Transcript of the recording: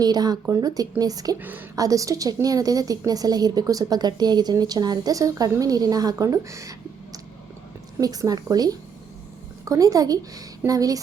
ನೀರು ಹಾಕ್ಕೊಂಡು ತಿಕ್ನೆಸ್ಗೆ ಆದಷ್ಟು ಚಟ್ನಿ ಅನ್ನೋದ್ರಿಂದ ತಿಕ್ನೆಸ್ ಎಲ್ಲ ಇರಬೇಕು, ಸ್ವಲ್ಪ ಗಟ್ಟಿಯಾಗಿದ್ರೇ ಚೆನ್ನಾಗಿರುತ್ತೆ. ಸೊ ಕಡಿಮೆ ನೀರನ್ನು ಹಾಕ್ಕೊಂಡು ಮಿಕ್ಸ್ ಮಾಡ್ಕೊಳ್ಳಿ. ಕೊನೆಯದಾಗಿ ನಾವಿಲ್ಲಿ.